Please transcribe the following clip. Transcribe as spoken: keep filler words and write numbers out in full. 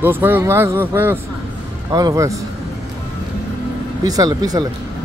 Dos juegos más, dos juegos. Vámonos pues. Písale, písale.